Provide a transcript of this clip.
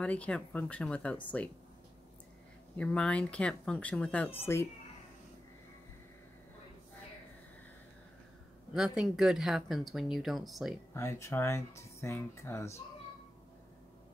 Body can't function without sleep. Your mind can't function without sleep. Nothing good happens when you don't sleep. I tried to think as.